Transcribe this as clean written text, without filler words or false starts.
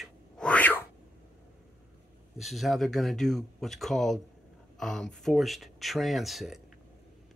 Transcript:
This is how they're going to do what's called forced transit.